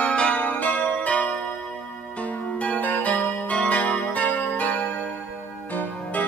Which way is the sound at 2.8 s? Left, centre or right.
Left.